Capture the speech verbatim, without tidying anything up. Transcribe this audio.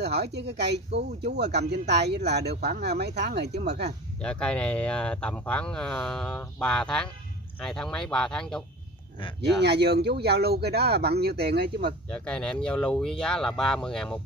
Hỏi chứ cái cây của chú cầm trên tay là được khoảng mấy tháng rồi chú Mực ha? Dạ cây này tầm khoảng ba tháng, hai tháng mấy ba tháng chú. À, vậy nhà vườn chú giao lưu cái đó bằng nhiêu tiền rồi chú Mực? Dạ cây này em giao lưu với giá là ba mươi ngàn một.